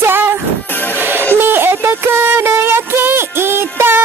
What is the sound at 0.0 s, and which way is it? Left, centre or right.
Music, right.